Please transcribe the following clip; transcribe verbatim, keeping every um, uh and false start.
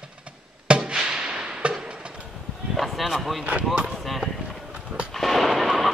حسان أخوي، انت فوق حسان.